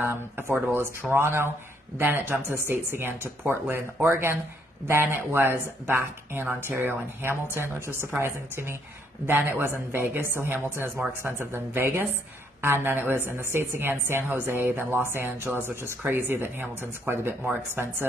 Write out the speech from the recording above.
affordable is Toronto. Then it jumped to the States again to Portland, Oregon. Then it was back in Ontario and Hamilton, which was surprising to me. Then it was in Vegas. So Hamilton is more expensive than Vegas. And then it was in the States again, San Jose, then Los Angeles, which is crazy that Hamilton's quite a bit more expensive.